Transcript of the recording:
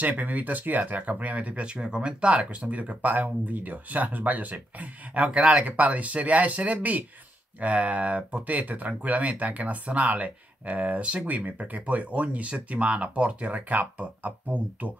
Sempre mi invito a iscrivervi, alla campanella, mettete piace, e commentare. Questo è un video che è un video, sbaglio sempre, è un canale che parla di Serie A e Serie B. Potete tranquillamente anche nazionale seguirmi, perché poi ogni settimana porto il recap appunto.